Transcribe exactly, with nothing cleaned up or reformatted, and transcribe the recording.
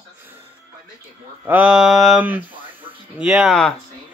Um, yeah.